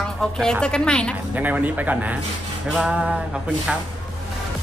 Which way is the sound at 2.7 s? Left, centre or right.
Centre.